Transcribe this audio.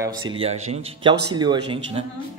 Auxiliar a gente, que auxiliou a gente, né?